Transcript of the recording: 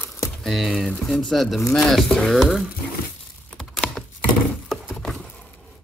And inside the master,